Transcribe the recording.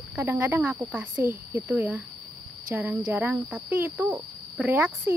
Kadang-kadang aku kasih gitu ya, jarang-jarang, tapi itu bereaksi.